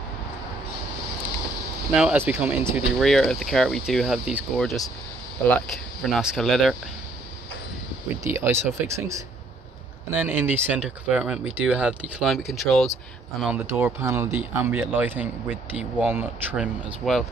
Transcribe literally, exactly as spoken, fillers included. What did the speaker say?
Now as we come into the rear of the car, we do have these gorgeous black Vernasca leather with the I S O fixings. And then in the center compartment we do have the climate controls, and on the door panel the ambient lighting with the walnut trim as well.